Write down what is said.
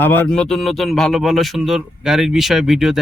আবার নতুন নতুন ভালো ভালো সুন্দর গাড়ির বিষয়ে ভিডিও।